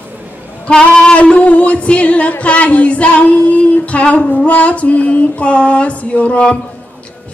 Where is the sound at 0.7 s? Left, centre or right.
Centre.